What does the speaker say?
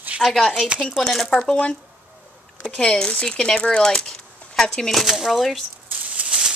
I got a pink one and a purple one because you can never like have too many lint rollers.